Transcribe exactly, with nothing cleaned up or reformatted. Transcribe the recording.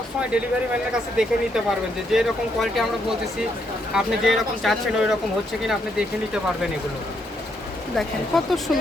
সময় ডেলিভারি ম্যানের কাছে দেখে নিতে পারবেন যে যেরকম কোয়ালিটি আমরা বলতেছি, আপনি যে রকম চাচ্ছেন ওই রকম হচ্ছে কিনা আপনি দেখে নিতে পারবেন এগুলো। দেখেন কত সুন্দর।